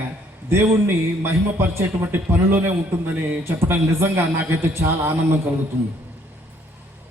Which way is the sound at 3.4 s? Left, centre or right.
Right.